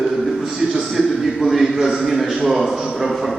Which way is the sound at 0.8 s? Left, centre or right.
Centre.